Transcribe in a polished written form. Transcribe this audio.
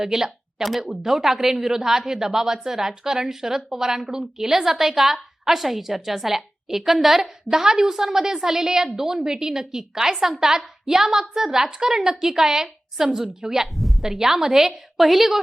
गेलं. त्यामुळे उद्धव ठाकरेंविरोधात हे दबावाचं राजकारण शरद पवारांकडून केलं जात आहे का, अशाही चर्चा झाल्या. एकंदर 10 दिवसांमध्ये झालेल्या या दोन भेटी नक्की काय सांगतात, यामागचं राजकारण नक्की काय आहे, समजून घेऊयात. तर यामध्ये पहिली गोष्ट.